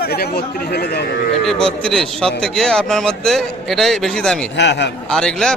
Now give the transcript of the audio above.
এটা 32 হলে দেওয়া যাবে। এটি 32, সব থেকে আপনার মধ্যে এটাই বেশি দামি। হ্যাঁ হ্যাঁ। আর এগুলা?